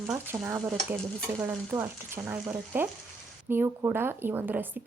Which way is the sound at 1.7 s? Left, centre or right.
Right.